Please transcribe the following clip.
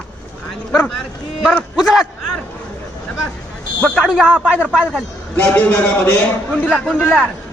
बरोबर बरोबर, उचला. बघ, काढून घ्या. हा, पाय धर, पाय धर खाली. गादी विभागामध्ये. कुंडीला, कुंडीला.